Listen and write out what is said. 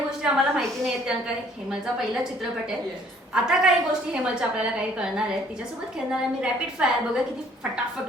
गोष्टी आम्हाला माहिती नाही आहेत, कारण काय हेमलचा पहिला चित्रपट आहे. आता काही गोष्टी हेमलच्या आपल्याला काही कळणार आहेत. तिच्यासोबत खेळणार आहे मी रॅपिड फायर. बघा किती फटाफट.